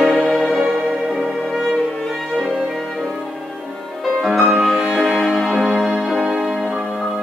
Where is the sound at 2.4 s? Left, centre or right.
Centre.